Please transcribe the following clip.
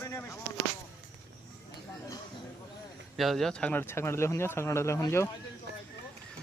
যাও যাও, ছাকনাটা ছাকনাটা লেখন যাও, ছাকনাটা লেখন যাও।